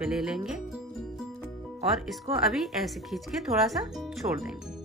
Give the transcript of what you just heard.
पे ले लेंगे और इसको अभी ऐसे खींच के थोड़ा सा छोड़ देंगे।